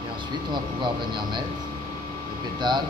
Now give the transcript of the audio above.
Et ensuite, on va pouvoir venir mettre les pétales.